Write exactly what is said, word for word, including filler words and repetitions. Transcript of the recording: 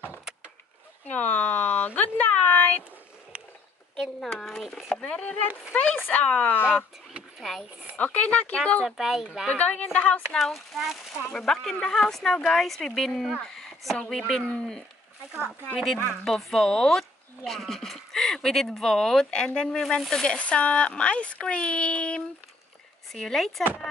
Oh, good night. Good night. Very red face, ah. Red face. Okay, Nak, you go. That's A baby. We're going in the house now. That's We're back in the house now, guys. We've been, so we've been, I got we did vote. Yeah. We did vote, and then we went to get some ice cream. See you later.